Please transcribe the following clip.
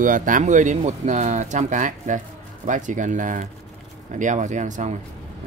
80 đến 100 cái. Đây, các bác chỉ cần là đeo vào cho em là xong rồi.